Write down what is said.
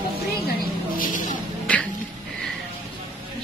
Pobre gani.